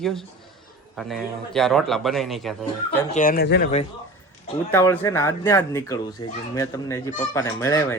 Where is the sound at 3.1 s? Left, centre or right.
Left.